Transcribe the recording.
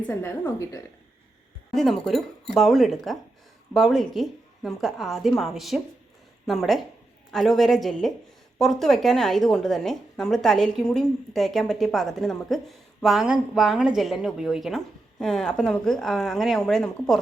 എന്താണെന്ന് നോക്കിയിട്ട് വരാം. ആദ്യം നമുക്കൊരു ബൗൾ എടുക്കാം. ബൗളിലേക്ക് നമുക്ക് ആദ്യം ആവശ്യം നമ്മുടെ aloe vera gel. പുറത്ത് വെക്കാനായതുകൊണ്ട് തന്നെ നമ്മൾ തലയിലേക്കും കൂടിയും തേക്കാൻ പറ്റിയ പാകത്തിന് നമുക്ക് വാങ്ങണ ജെല്ല് തന്നെ ഉപയോഗിക്കണം. അപ്പോൾ നമുക്ക് അങ്ങനെ ആകുമ്പോഴേ നമുക്ക് പുറത്ത്.